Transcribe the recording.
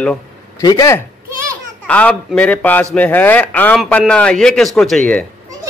लो, ठीक है। अब मेरे पास में है आम पन्ना, ये किसको चाहिए?